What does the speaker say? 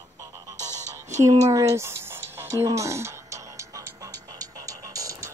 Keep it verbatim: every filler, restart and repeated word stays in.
Humorous humor.